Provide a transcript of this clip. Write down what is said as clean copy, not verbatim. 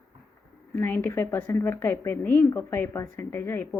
95% వరకు అయిపోయింది, ఇంకో 5% అయిపో.